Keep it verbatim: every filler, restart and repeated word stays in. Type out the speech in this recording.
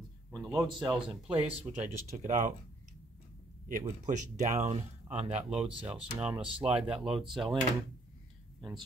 When the load cell's in place, which I just took it out, it would push down on that load cell. So now I'm gonna slide that load cell in, and so